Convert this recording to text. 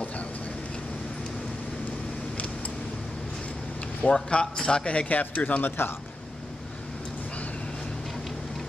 Housing. Four socket head cap screws on the top.